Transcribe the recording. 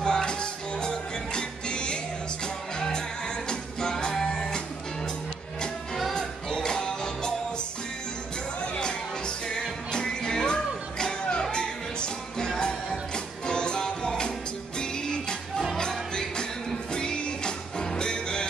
Working 50 years from 9 to 5. Oh, while the boss is guzzling champagne and beer and some dive. 'Cause I want to be happy and free, living.